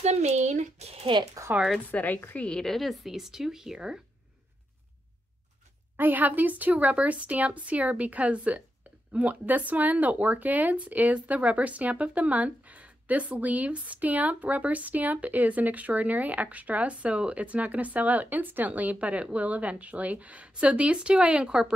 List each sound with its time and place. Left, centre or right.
1.5 s a woman's voice: right
1.9 s a woman's voice: left
2.5 s speech: centre
5.9 s speech: right; by 21.7 s centre